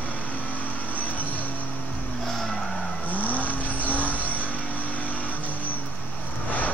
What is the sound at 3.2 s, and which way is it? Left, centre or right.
Vehicle, left.